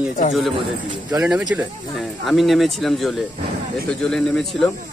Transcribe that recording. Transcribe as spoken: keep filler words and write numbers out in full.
নিয়েছে জলের মধ্যে দিয়ে। জলে নেমেছিলে? হ্যাঁ, আমি নেমেছিলাম জলে, এত জলে নেমেছিলাম।